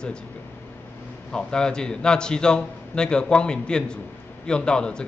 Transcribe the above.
这几个。好，大概这些。那其中那个光敏电阻用到的这个。